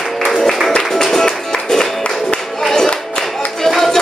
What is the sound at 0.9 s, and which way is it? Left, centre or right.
Music, centre.